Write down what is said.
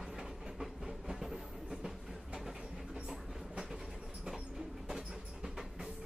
(no speech)